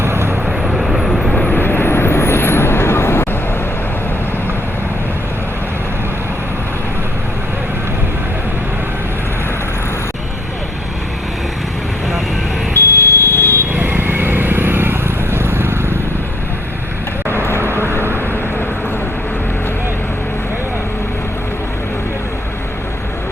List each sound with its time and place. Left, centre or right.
0.0 s vehicle: right
0.4 s vehicle: centre
1.5 s vehicle: left
12.7 s smoke detector: left
13.7 s vehicle: right
17.6 s vehicle: right